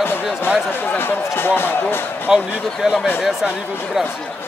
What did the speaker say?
Cada vez mais representando o futebol amador ao nível que ela merece a nível de Brasil.